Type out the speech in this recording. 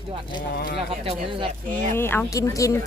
ยอดเลยครับ กินแล้วครับเจ้ามือครับ นี่เอากินกิน